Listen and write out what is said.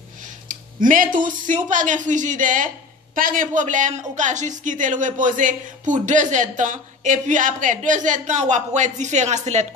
Men tou, si ou pa gen frijidè, pa gen pwoblèm, ou ka jis kite l repoze pou 2 zèdtan, epi aprè 2 zèdtan, w ap wè diferans lèt.